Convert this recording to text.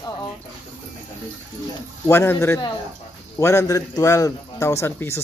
Oo. 112,000 pesos.